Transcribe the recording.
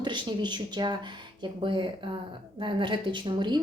Внутрішнє відчуття, якби на енергетичному рівні.